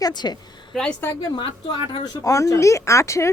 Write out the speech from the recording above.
আছে। প্রাইস থাকবে মাত্র 1850। অনলি 18।